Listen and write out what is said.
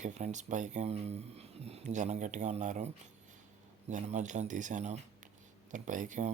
Friends, పైకి జనం గట్టిగా ఉన్నారు. జనం మధ్యలో తీసాను. పైకి.